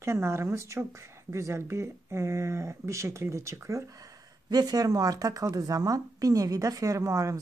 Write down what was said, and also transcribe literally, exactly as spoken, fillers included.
Kenarımız çok güzel bir e, bir şekilde çıkıyor. Ve fermuar takıldığı zaman bir nevi de fermuarımız.